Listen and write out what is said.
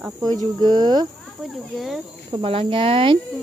Apa juga Apa juga kemalangan.